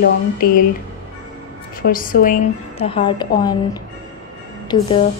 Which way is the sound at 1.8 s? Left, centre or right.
Left.